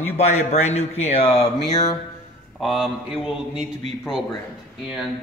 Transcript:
You buy a brand new mirror, it will need to be programmed. And